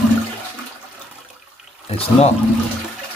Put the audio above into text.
It's not.